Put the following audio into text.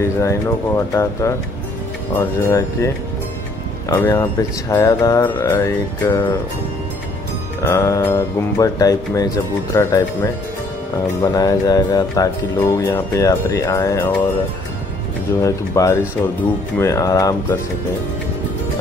डिज़ाइनों को हटाकर और जो है कि अब यहाँ पे छायादार एक गुंबद टाइप में, चबूतरा टाइप में बनाया जाएगा ताकि लोग यहाँ पे यात्री आएँ और जो है कि बारिश और धूप में आराम कर सकें।